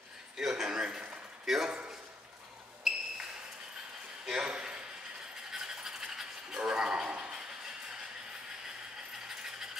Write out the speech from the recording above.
Heel, Henry. Heel. Heel. Around.